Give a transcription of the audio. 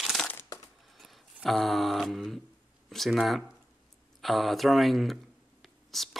Seen that. Throwing.